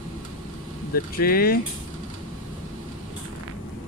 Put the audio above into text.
The tray.